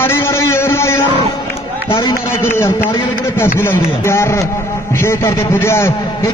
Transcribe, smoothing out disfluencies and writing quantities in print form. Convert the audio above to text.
تاڑی مارو یار، یار تاڑی ماریا کرو یار، تاڑیاں دے کیہڑے پیسے لگدے آ یار۔ وشیش طور تے پجیا ہے۔